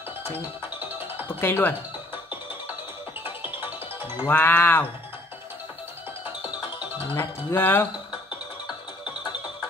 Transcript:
Ok luôn. Wow. Let's go.